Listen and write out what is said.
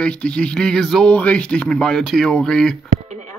Richtig, ich liege so richtig mit meiner Theorie.